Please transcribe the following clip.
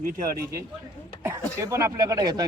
विठेवाडीचे, ते पण आपल्याकडे येतात.